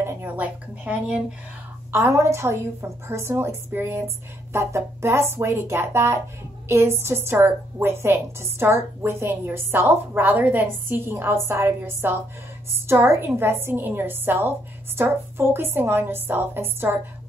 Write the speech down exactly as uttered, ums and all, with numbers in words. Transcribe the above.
And your life companion. I want to tell you from personal experience that the best way to get that is to start within, to start within yourself rather than seeking outside of yourself. Start investing in yourself, start focusing on yourself, and start